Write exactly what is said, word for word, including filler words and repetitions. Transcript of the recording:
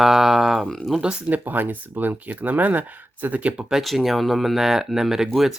А, ну, досить непогані цибулинки, як на мене. Це таке попечення, воно мене не мерегує. Це.